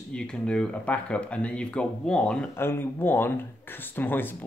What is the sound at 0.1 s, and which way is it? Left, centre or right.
Speech, centre.